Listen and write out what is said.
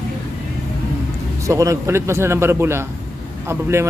So kung nagpalit man sila ng barbula, ang problema.